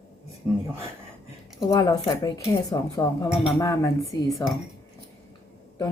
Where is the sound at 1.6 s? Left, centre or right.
Centre.